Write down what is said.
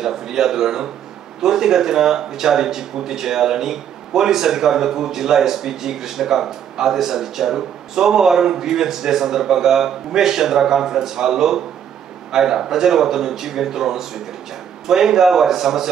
ఫిర్యాదులను త్వరితగతిన విచారించి పూర్తి చేయాలని పోలీస్ అధికారులకు జిల్లా ఎస్పీ జి కృష్ణకాంత్ ఆదేశాలిచ్చారు. సోమవారం గ్రీవెన్స్ డే సందర్భంగా ఉమేష్ చంద్ర కాన్ఫరెన్స్ హాల్లో ఆయన ప్రజల వద్ద నుంచి వినతులను స్వీకరించారు. స్వయంగా వారి సమస్యలను